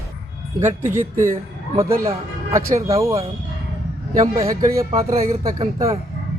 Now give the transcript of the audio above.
ಗಟ್ಟಿಗಿತ್ತಿ ಮೊದಲ ಅಕ್ಷರದ ಅವ್ವ ಎಂಬ ಹೆಗ್ಗಳಿಕೆ ಪಾತ್ರ ಆಗಿರ್ತಕ್ಕಂಥ.